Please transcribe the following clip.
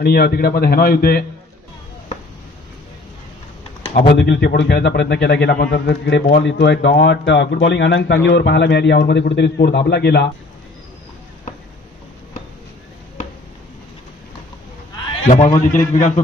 आणि तिकडे आपण हॅनॉय होते. आपण देखील स्टेप खेळण्याचा प्रयत्न केला गेला, पण तिकडे बॉल येतोय dot. Good bowling अनंत, चांगली ओव्हर पाहायला मिळाली. यामध्ये कुठेतरी स्कोर दाबला गेला. या बॉलमध्ये देखील एक वेगळा.